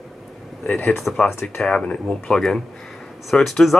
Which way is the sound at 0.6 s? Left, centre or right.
Left.